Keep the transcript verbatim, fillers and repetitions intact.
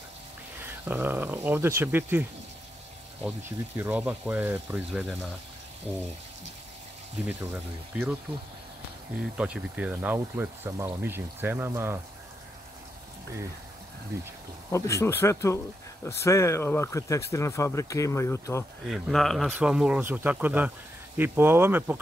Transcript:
E, ovde će biti? Ovde će biti roba koja je proizvedena u Dimitrovgradu i u Pirotu i to će biti jedan outlet sa malo nižim cenama i biće tu. Obično u svetu sve ovakve tekstilne fabrike imaju to na, imaju, da. na svom ulazu, tako da i po ovome.